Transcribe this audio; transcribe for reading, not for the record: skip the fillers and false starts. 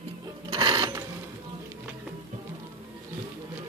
(no speech)